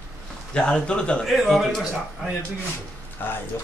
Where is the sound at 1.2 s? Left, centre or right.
Centre.